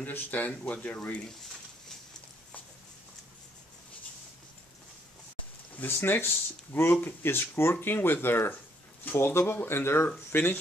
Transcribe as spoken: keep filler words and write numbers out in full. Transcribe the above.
Understand what they're reading. This next group is working with their foldable and they're finishing.